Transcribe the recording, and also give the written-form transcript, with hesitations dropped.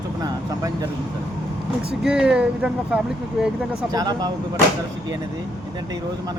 చొప్పున సంపాదించడం జరుగుతుంది సార్. మీకు స్విగ్గీ ఏ విధంగా ఫ్యామిలీకి మీకు ఏ విధంగా సపోర్ట్? చాలా బాగా ఉపయోగపడుతుంది సార్ స్విగ్గీ అనేది. ఎందుకంటే ఈ రోజు మన